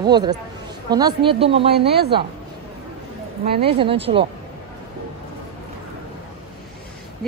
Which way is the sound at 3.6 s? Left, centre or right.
Centre.